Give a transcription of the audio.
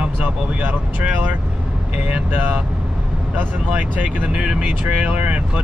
Sums up what we got on the trailer, and nothing like taking the new to me trailer and putting